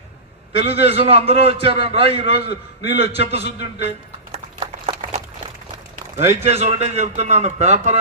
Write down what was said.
తెలుగుదేశంలో అందరూ వచ్చారని రా ఈరోజు నీలో చిత్తశుద్ధి ఉంటే. దయచేసి ఒకటే చెప్తున్నాను, పేపర్.